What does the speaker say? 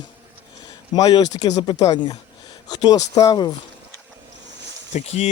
Маю ось таке запитання. Хто ставив такі